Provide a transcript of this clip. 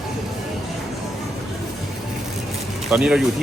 ตอนนี้เราอยู่ที่